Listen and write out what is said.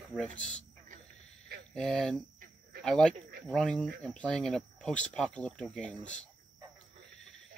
Rifts. And I like running and playing in a post-apocalyptic games.